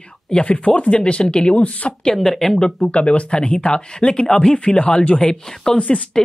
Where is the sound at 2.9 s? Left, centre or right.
Left.